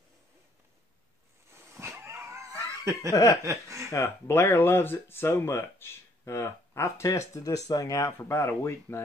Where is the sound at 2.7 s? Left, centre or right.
Right.